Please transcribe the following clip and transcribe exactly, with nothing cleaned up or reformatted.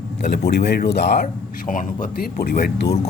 তাহলে পরিবাহীর রোধ আর সমানুপাতি পরিবাহীর দৈর্ঘ্য।